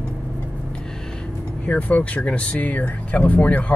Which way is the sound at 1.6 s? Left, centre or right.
Left.